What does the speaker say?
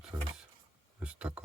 Це ось така.